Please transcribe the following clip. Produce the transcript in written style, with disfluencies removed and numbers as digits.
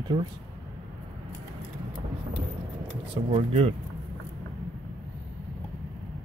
It's work good.